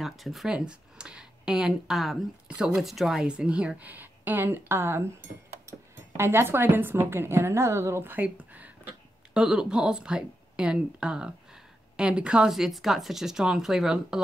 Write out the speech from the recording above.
Out to friends. And so what's dry is in here. And that's what I've been smoking in another little pipe, a little Paul's pipe. And because it's got such a strong flavor, a